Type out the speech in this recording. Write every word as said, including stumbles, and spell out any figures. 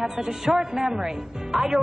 Have such a short memory. I don't.